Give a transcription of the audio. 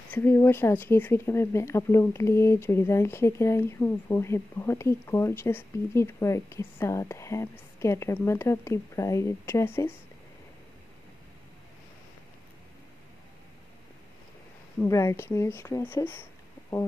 So viewers, आज की इस वीडियो में मैं आप लोगों के लिए जो डिज़ाइन लेकर आई हूँ वो है बहुत ही gorgeous beaded work के साथ hem scatter mother of the bride dresses, bridesmaids dresses और।